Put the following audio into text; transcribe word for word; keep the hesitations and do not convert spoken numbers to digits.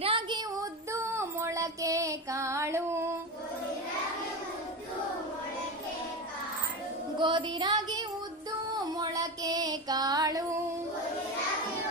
ರಾಗಿ ಉದ್ದು ಮೊಳಕೆ ಕಾಳು. ಗೋಧಿ ರಾಗಿ ಉದ್ದು ಮೊಳಕೆ ಕಾಳು.